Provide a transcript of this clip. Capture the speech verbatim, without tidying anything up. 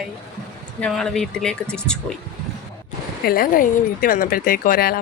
ഞങ്ങൾ വീട്ടിലേക്ക് തിരിച്ചു പോയി. എല്ലാം കഴിഞ്ഞ് വീട്ടിൽ വന്നപ്പോഴത്തേക്ക് ഒരാൾ.